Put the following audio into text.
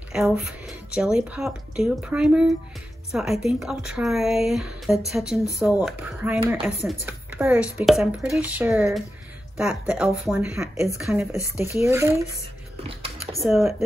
e.l.f. Jellypop Dew Primer. So I think I'll try the Touch in Sol Primer Essence first because I'm pretty sure that the e.l.f. one is kind of a stickier base. So